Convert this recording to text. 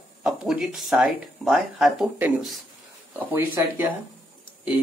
Opposite side by hypotenuse. तो opposite side क्या है?